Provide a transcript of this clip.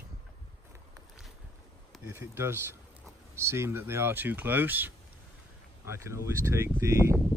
If it does seem that they are too close, I can always take the